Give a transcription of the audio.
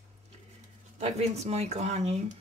Tak więc, moi kochani,